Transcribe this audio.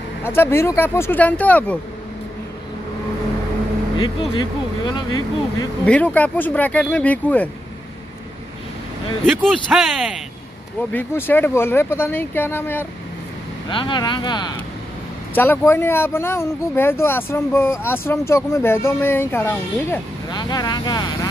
अच्छा, भीरू कापूस को जानते हो आप? भीकू भीकू बोलो, भीकू भीकू। भीरू कापूस ब्रैकेट में भीकू है। भीकू सेठ। वो भीकू सेठ बोल रहे, पता नहीं क्या नाम है यार। रांगा रांगा। चलो कोई नहीं, आप ना उनको भेज दो आश्रम चौक में भेज दो, मैं यहीं खड़ा हूँ, ठीक है? रांगा रांगा।